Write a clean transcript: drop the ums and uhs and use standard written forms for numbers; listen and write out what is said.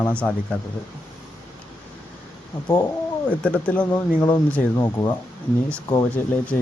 കാണാൻ സാധിക്കാത്തത്. അപ്പോൾ ഇത്തരത്തിലൊന്ന് നിങ്ങളൊന്ന് ചെയ്ത് നോക്കുക. ഇനി സ്കോച്ച്.